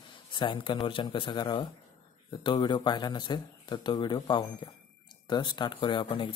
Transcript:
Sine conversion कसं करावं, तर तो व्हिडिओ पाहिला नसेल तर तो व्हिडिओ पाहून घ्या. तर स्टार्ट करूया आपण.